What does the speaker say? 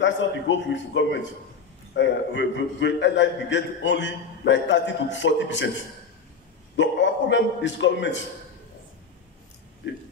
Tax you go with government, the airline, they get only like 30 to 40%. So our problem is government.